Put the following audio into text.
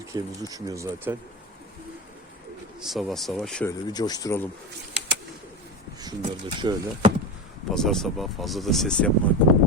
Erkeğimiz uçmuyor zaten. Sabah sabah şöyle bir coşturalım. Şunları da şöyle. Pazar sabahı fazla da ses yapmak.